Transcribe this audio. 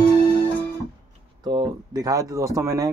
तो दिखाया था दोस्तों मैंने।